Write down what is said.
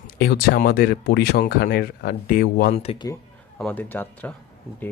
এই হচ্ছে আমাদের পরিসংখ্যানের ডে 1 থেকে আমাদের যাত্রা। ডে।